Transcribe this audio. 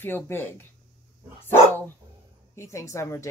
Feel big. So he thinks I'm ridiculous.